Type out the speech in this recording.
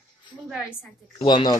Blueberry scented. Well, no.